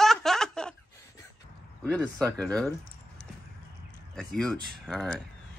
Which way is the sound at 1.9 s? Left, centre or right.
Centre.